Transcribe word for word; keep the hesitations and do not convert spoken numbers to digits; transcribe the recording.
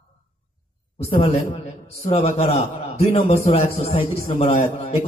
বুঝতে পারলেন? সূরা বাকারা দুই নম্বর সূরা একশো সাঁইত্রিশ নম্বর আয়াত।